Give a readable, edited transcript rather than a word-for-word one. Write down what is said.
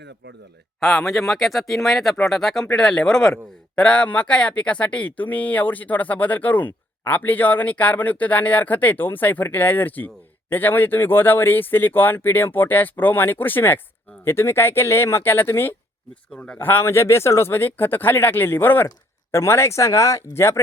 Plot झालाय. हा, म्हणजे मक्याचा 3 महिन्याचा प्लॉट आता कंप्लीट झाला आहे, बरोबर? हो. तर मका या पिकासाठी तुम्ही यावर्षी थोडासा बदल करून आपली जी ऑर्गॅनिक कार्बनयुक्त दाणेदार खते आहेत ओमसाई फर्टिलायझरची, त्याच्यामध्ये तुम्ही गोदावरी, silicon, PDM potash, प्रोम आणि कृषी मॅक्स हे तुम्ही काय केले, मक्याला तुम्ही मिक्स करून टाकलं. हा, म्हणजे बेसल डोसमध्ये खतं खाली टाकलेली, बरोबर? तर मला एक सांगा, ज्या